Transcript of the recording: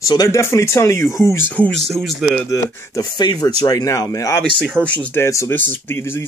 So they're definitely telling you who's the favorites right now, man. Obviously Hershel's dead, so these